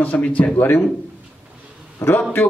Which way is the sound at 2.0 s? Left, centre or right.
Left.